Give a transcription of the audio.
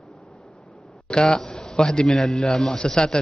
واحدة من المؤسسات.